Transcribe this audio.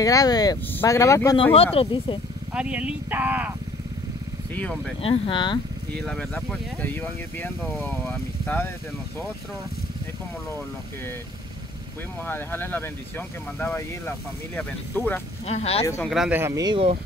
Grabe, va a grabar con nosotros, dice. Arielita. Sí, hombre. Ajá. Y la verdad, pues, que ahí van a ir viendo amistades de nosotros. Es como los que fuimos a dejarles la bendición que mandaba allí la familia Ventura. Ajá. Ellos son grandes amigos.